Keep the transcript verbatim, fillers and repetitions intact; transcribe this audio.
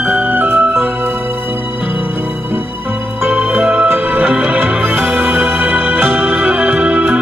(no speech)